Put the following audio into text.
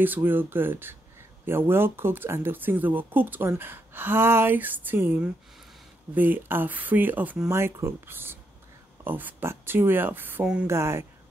Taste real good. They are well cooked, and the things that were cooked on high steam, they are free of microbes, of bacteria, fungi.